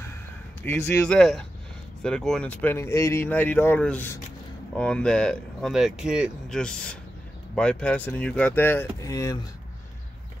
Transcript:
Easy as that. Instead of going and spending $80, $90 on that kit, just bypass it and you got that, and